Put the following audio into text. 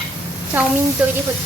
Chowmein তৈরি হচ্ছে।